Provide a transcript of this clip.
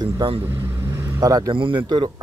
Presentando para que el mundo entero.